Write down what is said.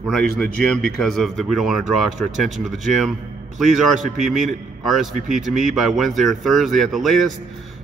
We're not using the gym because we don't want to draw extra attention to the gym. Please RSVP to me by Wednesday or Thursday at the latest.